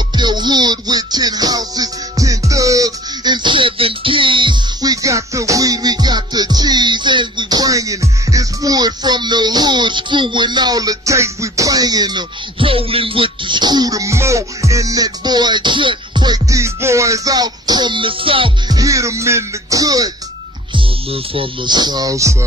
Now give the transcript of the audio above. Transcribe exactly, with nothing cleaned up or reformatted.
Your hood with ten houses, ten thugs, and seven keys. We got the weed, we got the cheese, and we bringing it. It's wood from the hood, screwing all the tapes, we banging them. Rolling with the screw the mo and that boy Jet. Break these boys out from the south, hit them in the gut. Coming from the south side.